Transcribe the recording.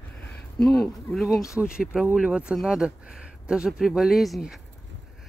Ну, в любом случае прогуливаться надо, даже при болезни.